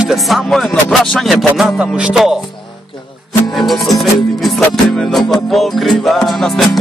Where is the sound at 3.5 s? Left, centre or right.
Centre.